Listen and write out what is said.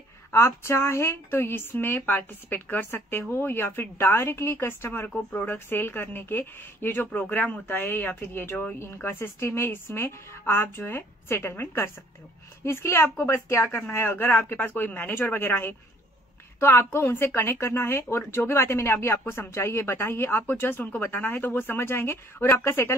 आप चाहे तो इसमें पार्टिसिपेट कर सकते हो या फिर डायरेक्टली कस्टमर को प्रोडक्ट सेल करने के ये जो प्रोग्राम होता है या फिर ये जो इनका सिस्टम है, इसमें आप जो है सेटलमेंट कर सकते हो। इसके लिए आपको बस क्या करना है, अगर आपके पास कोई मैनेजर वगैरह है तो आपको उनसे कनेक्ट करना है और जो भी बातें मैंने अभी आपको समझाई है, बताई है, आपको जस्ट उनको बताना है तो वो समझ जाएंगे और आपका सेटल।